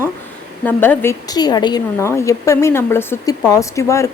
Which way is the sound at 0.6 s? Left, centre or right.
Centre.